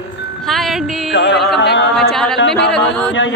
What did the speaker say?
Hi అండి, welcome back to my channel. మేము ఈరోజు